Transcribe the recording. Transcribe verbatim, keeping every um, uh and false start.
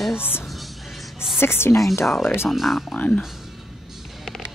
sixty-nine dollars on that one.